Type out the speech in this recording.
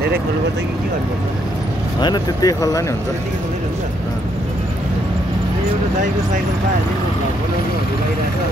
धेरै खोल्नुपर्छ कि के गर्नुपर्छ? होइन, त्यति खोल्दा नि हुन्छ। त्यतिकै खोलेर हुन्छ। एउटा दाइको साइकल पायो भने म भ्लग बनाउनुहरू लागिरहेछ।